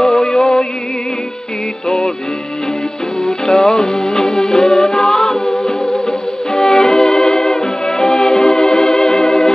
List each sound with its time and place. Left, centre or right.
0.0 s music: centre
1.9 s music: centre
3.3 s music: left